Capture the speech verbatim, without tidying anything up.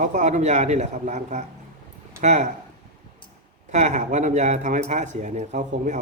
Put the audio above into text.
เขาก็เอาน้ำยานี่แหละครับล้างพระ ถ้า ถ้าหากว่าน้ำยาทำให้พระเสียเนี่ยเขาคงไม่เอา